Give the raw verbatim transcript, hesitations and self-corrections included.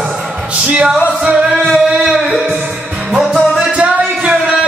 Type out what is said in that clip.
幸せ求めちゃいけない。